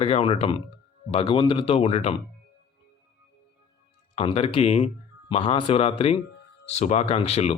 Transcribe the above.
ఉండటం, భగవంతుడితో ఉండటం. అందరికీ మహాశివరాత్రి శుభాకాంక్షలు.